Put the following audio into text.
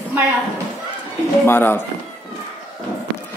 Maral. Maral.